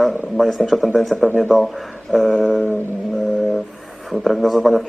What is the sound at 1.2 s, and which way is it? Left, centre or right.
Speech, right.